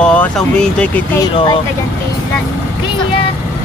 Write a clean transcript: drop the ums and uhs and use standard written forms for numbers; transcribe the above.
Sa enjoy kay Jiro. Kailan kaya?